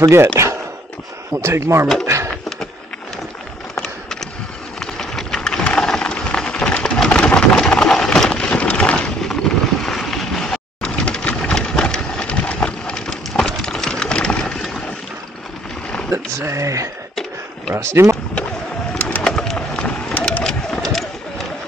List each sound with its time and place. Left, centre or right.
0.1 s speech: right
4.7 s a sound: centre
9.3 s vehicle: centre
16.1 s speech: right
17.1 s a sound: centre
17.7 s speech: right
18.9 s bird: centre
19.3 s run: centre
19.7 s a sound: centre